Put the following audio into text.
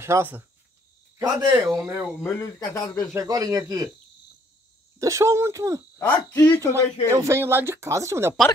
Cachaça? Cadê o meu litro de cachaça que eu deixei agora aqui? Deixou onde, mano? Aqui que eu deixei. Eu venho lá de casa, tio Manel. Para.